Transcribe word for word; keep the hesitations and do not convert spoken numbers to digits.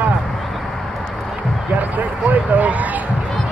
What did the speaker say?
You gotta check the plate though.